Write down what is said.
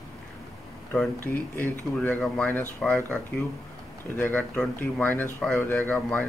20 ए cube हो जाएगा -5 का क्यूब तो हो जाएगा 20 -5 हो जाएगा।